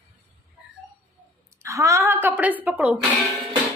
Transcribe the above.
हाँ हाँ, कपड़े से पकड़ो।